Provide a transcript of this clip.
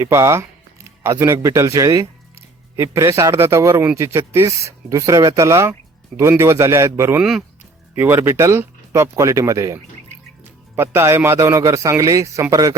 ही पहा, अजून एक बिटल शेळी. ही फ्रेश आठ दातावर, उंची 36, दुसऱ्या वेताला 2 दिवस झाले आहेत भरून. Pure beetle, top क्वालिटीमध्ये. पत्ता आहे माधवनगर, सांगली. संपर्क.